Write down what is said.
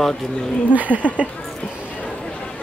Ładnie.